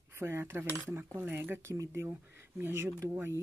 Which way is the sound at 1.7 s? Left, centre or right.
Right.